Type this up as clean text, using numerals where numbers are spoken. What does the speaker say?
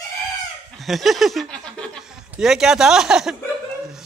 ये क्या था?